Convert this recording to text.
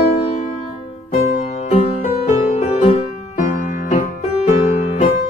(no speech)